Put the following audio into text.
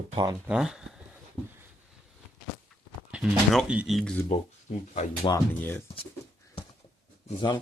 Panka. No i Xbox tutaj One jest.